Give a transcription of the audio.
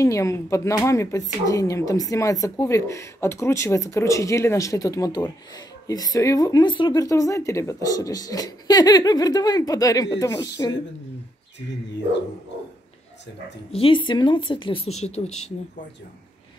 Под ногами, под сиденьем. Там снимается коврик, откручивается. Короче, еле нашли тот мотор. И все. И мы с Робертом, знаете, ребята, что решили? Я говорю: «Роберт, давай им подарим эту машину». 17 years old. 17. Ей 17 лет, слушай, точно. Quite young.